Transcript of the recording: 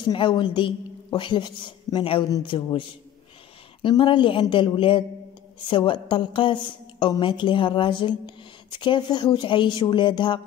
مع ولدي وحلفت ما نعاود نتزوج. المرأة اللي عندها الولاد سواء طلقات أو مات لها الراجل تكافح وتعيش ولادها.